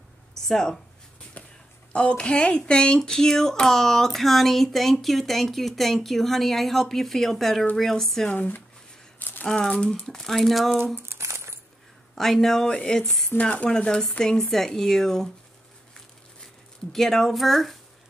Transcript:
So, okay, thank you all. Connie, thank you, thank you, thank you. Honey, I hope you feel better real soon. I know it's not one of those things that you get over.